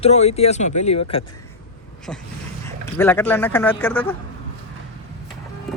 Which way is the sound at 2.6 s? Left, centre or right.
Centre.